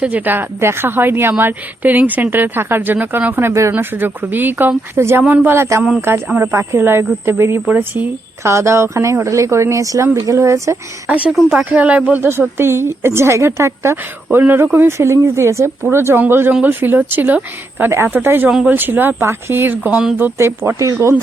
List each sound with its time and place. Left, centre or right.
0.0 s a woman's voice: right
4.9 s speech: right
5.3 s a woman's voice: right
5.5 s a woman's voice: right
8.4 s a woman's voice: right
11.1 s a woman's voice: centre
12.2 s speech: right
14.3 s a woman's voice: right
20.4 s a woman's voice: right